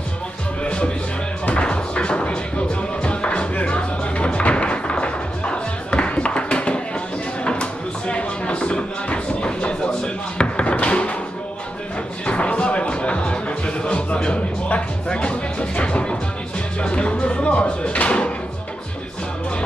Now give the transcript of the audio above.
Tak. Tak.